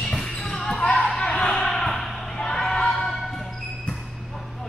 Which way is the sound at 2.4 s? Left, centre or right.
Centre.